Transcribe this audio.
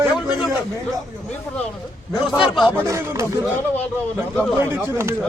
మీరు కూడా రావాలి సార్. మేము ప్రాపర్టీ మీద ఉన్నాం సార్. వాళ్ళు రావాలి. మేము కంప్లైంట్ ఇచ్చినాం సార్.